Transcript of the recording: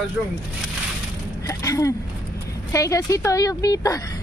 Say kasi to yung bita.